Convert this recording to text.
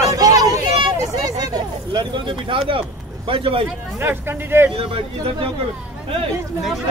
लड़कियों के बिठा दो, बैठ जाओ भाई। Next candidate. इधर बैठ, इधर जाओ।